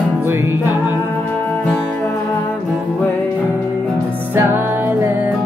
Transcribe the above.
Awake. I'm awake. The silent.